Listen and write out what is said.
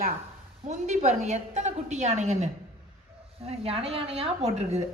முந்தி பாருங்க எத்தனை குட்டி யானைங்கன்னு, யானை யானையா போட்டிருக்குது.